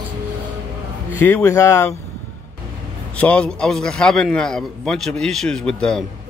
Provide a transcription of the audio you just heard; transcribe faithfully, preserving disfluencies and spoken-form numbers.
Here we have, so I was, I was having a bunch of issues with the